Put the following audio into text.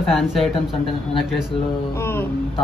Fancy items అంటే నెక్లెస్లు.